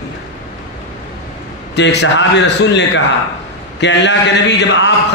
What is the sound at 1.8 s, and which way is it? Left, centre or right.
A man's voice, left.